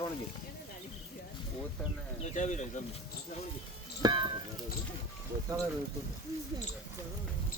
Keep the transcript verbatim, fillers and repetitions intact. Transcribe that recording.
પોતાને. ચાવી રહી તમને.